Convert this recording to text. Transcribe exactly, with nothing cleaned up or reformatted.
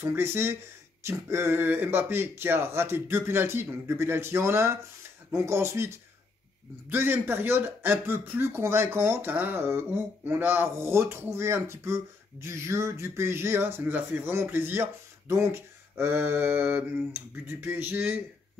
Sont blessés. Kim, euh, Mbappé qui a raté deux pénaltys, donc deux pénaltys en un. Donc ensuite, deuxième période un peu plus convaincante, hein, euh, où on a retrouvé un petit peu du jeu du P S G, hein, ça nous a fait vraiment plaisir. Donc, euh, but du P S G,